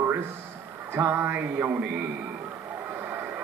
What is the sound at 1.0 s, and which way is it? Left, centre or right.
Speech, right.